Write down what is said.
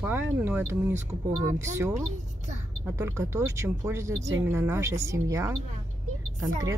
Но это мы не скуповываем все, а только то, чем пользуется именно наша семья, конкретно.